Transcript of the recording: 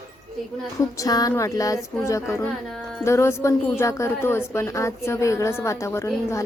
खूप छान वाटलं आज पूजा करून. दररोज पण पूजा करतोच, पण आजचं वेगळंच वातावरण झालं.